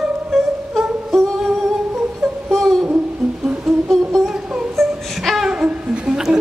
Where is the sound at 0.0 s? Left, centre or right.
Centre.